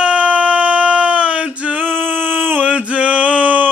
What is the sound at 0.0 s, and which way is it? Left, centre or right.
Male singing, right.